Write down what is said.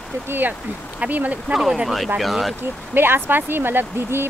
क्योंकि अभी मतलब इतना भी वो डरने की बात नहीं है, क्योंकि मेरे आसपास ही मतलब दीदी।